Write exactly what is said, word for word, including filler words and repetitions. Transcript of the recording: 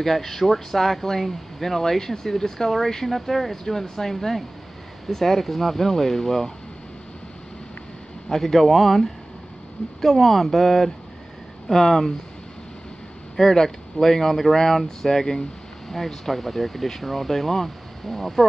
We got short cycling ventilation. See the discoloration up there? It's doing the same thing. This attic is not ventilated well. I could go on. Go on, bud. Um, air duct laying on the ground, sagging. I just talk about the air conditioner all day long. Well, for